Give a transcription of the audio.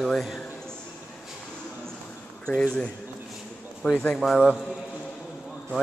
Crazy. What do you think, Milo?